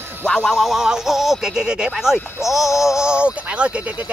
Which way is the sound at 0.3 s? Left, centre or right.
Centre.